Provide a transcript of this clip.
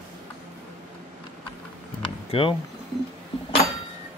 There we go.